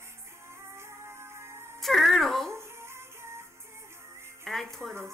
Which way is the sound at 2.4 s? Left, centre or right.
Right.